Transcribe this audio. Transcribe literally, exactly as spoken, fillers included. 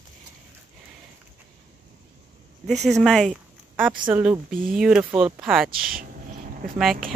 This is my absolute beautiful patch with my